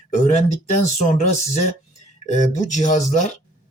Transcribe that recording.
Öğrendikten sonra size bu cihazlar.